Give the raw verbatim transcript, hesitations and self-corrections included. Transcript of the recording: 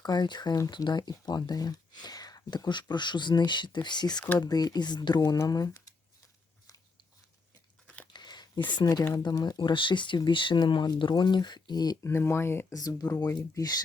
Хай їм туди і падає. Також прошу знищити всі склади із дронами, із снарядами. У рашистів більше нема дронів і немає зброї. Більше.